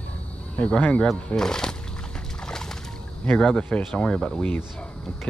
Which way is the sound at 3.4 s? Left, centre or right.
Left.